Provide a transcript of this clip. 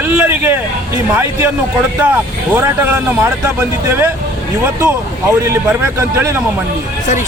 ಎಲ್ಲರಿಗೆ ಈ ಮಾಹಿತಿಯನ್ನು ಕೊಡುತ್ತಾ ಹೋರಾಟಗಳನ್ನು ಮಾಡುತ್ತಾ ಬಂದಿದ್ದೇವೆ. ಇವತ್ತು ಅವರು ಇಲ್ಲಿ ಬರಬೇಕಂತೇಳಿ ನಮ್ಮ ಮನವಿ. ಸರಿ.